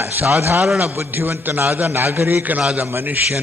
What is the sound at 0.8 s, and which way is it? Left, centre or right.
A man's voice, right.